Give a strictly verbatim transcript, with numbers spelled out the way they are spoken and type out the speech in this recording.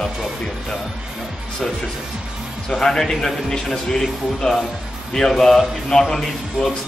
Appropriate uh, you know, search results. So handwriting recognition is really cool. Um, we have uh, it not only works.